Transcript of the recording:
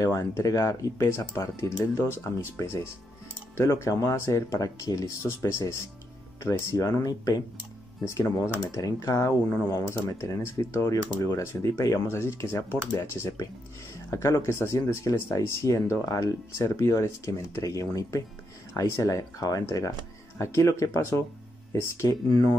Va a entregar IPs a partir del 2 a mis PCs. Entonces lo que vamos a hacer para que estos PCs reciban una IP es que nos vamos a meter en cada uno, nos vamos a meter en escritorio, configuración de IP y vamos a decir que sea por DHCP. Acá lo que está haciendo es que le está diciendo al servidor es que me entregue una IP. Ahí se la acaba de entregar. Aquí lo que pasó es que no